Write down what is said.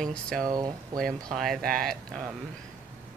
So would imply that.